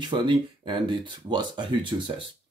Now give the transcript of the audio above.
Funding, and it was a huge success.